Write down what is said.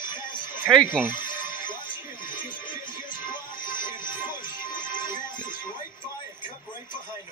Take him.